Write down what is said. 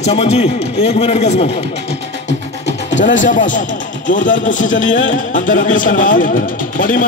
चमन जी 1 minute का समय चले, शाबाश, जोरदार कुश्ती चली है। अंदर इसके बाद बड़ी।